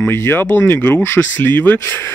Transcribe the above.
Яблони, груши, сливы.